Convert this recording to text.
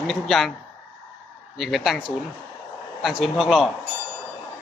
มีทุกอย่าง นี่ก็เป็นตั้งศูนย์ ตั้งศูนย์หกล้อ